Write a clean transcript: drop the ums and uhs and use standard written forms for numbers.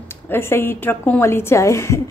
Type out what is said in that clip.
सही ट्रकों वाली चाय।